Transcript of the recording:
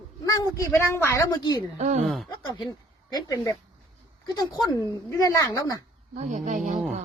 นั่งเมื่อกี้ไปนั่งไหวแล้วเมื่อกี้น่ะ เออ แล้วก็เห็นเป็นแบบ คือจังคนอยู่ในร่างแล้วนะ เราอยากได้หยังก่อ